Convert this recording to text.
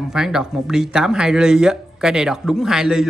Phán đọt 1 ly 8 2 ly á, cái này đọt đúng 2 ly.